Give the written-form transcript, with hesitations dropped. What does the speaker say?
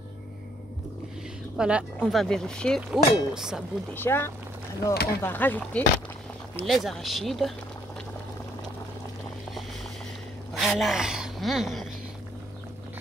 Voilà, on va vérifier. Oh, ça bout déjà. Alors, on va rajouter les arachides. Voilà.